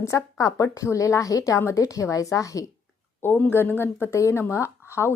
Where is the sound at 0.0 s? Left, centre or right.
Left.